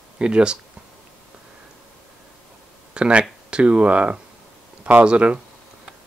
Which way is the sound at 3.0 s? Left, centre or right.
Right.